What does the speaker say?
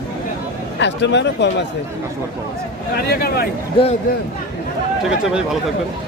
কাস্টমারও কম আছে। কাস্টমার কম আছে। ঠিক আছে ভাই, ভালো থাকবেন।